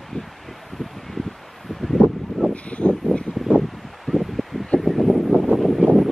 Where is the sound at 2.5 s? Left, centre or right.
Left.